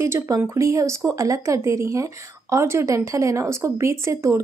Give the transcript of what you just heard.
जो पंखुड़ी है उसको अलग कर दे रही हैं और जो डंठल है ना उसको बीच से तोड़।